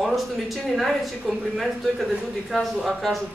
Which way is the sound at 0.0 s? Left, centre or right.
Centre.